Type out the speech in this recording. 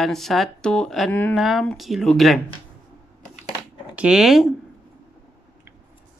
16 kilogram. Okey.